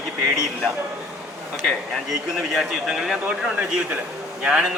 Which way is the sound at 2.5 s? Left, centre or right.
Centre.